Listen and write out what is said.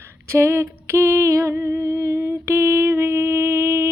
చెక్కియుంటివి.